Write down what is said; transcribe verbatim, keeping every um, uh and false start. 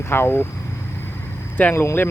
เทา แจ้งลงเล่ม